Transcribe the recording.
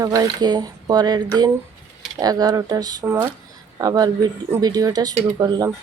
সবাইকে পরের দিন 11টার সময় আবার ভিডিওটা শুরু করলাম।